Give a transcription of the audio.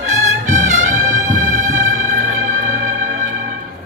(no speech)